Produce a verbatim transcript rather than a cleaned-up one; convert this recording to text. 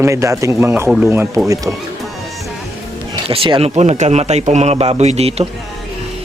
May dating mga kulungan po ito. Kasi ano po, nagkamatay po mga baboy dito.